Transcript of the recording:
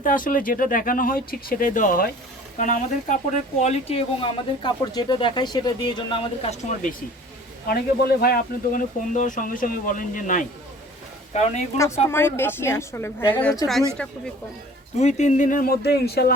আসলে যেটা দেখানো হয় ঠিক সেটাই দেওয়া হয়, কারণ আমাদের কাপড়ের কোয়ালিটি এবং আমাদের কাপড় যেটা দেখায় সেটা দিয়ে জন্য আমাদের কাস্টমার বেশি। অনেকে বলে ভাই আপনার দোকানে ফোন দেওয়ার সঙ্গে সঙ্গে বলেন যে নাই, কারণ এগুলো কাস্টমারই বেশি আসলে ভাই, দেখা যাচ্ছে প্রাইসটা খুবই কম। 2-3 দিনের মধ্যে ইনশাল্লাহ।